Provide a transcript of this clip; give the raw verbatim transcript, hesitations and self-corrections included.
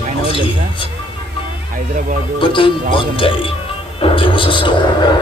ఆయన ఎవరు తెలుసా? Hyderabad. But then one day, there was a storm.